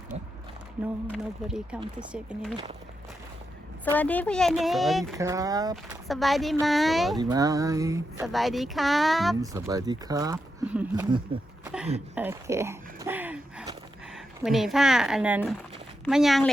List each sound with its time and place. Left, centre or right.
0.1 s speech: centre
1.0 s speech: centre
3.9 s speech: centre
5.7 s speech: centre
7.2 s speech: centre
11.6 s a sound: centre
14.4 s speech: centre